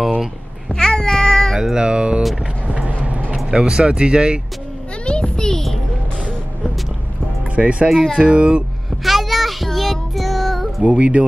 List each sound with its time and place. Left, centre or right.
0.7 s cat: centre
1.8 s music: right
3.4 s speech: right
5.0 s a sound: left
7.5 s music: right
7.9 s speech: centre
8.2 s speech: right
9.0 s child singing: centre
10.8 s music: right